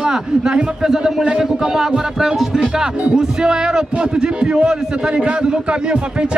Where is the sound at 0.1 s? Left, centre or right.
Centre.